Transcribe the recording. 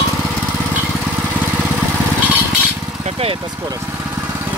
Какая это скорость?